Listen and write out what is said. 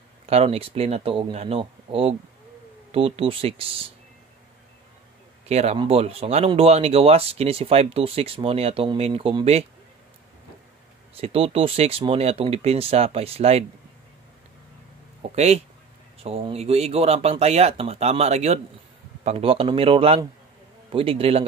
Karon explain na to og ngano og 226. Okay, rumble. So nganong duha ang nigawas kini si 526 mo ni atong main kombi. Si 226 mo ni atong depensa pa slide. Okay? So kung igo-igo ra ang pangtaya, tama-tama ra gyud. Pang duha ka numero lang. Pwede diri lang.